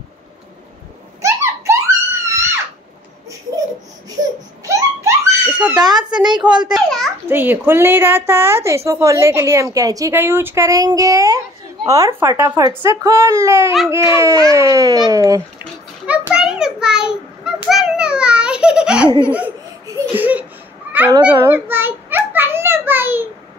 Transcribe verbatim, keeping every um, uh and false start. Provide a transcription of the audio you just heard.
इसको दांत से नहीं खोलते, तो ये खुल नहीं रहा था, तो इसको खोलने के लिए हम कैंची का यूज करेंगे और फटाफट से खोल लेंगे। खोलो खोलो।